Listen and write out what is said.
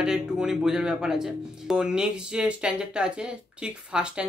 একটুখানি বোঝার ব্যাপার আছে। তো নেক্সট যে স্ট্যান্ডার্ডটা আছে, ঠিক ফার্স্ট।